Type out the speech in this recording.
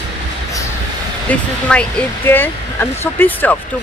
This is my Eid day. I'm so pissed off, to